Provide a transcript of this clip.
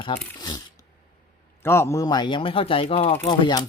ครับ ก็มือใหม่ยังไม่เข้าใจก็พยายาม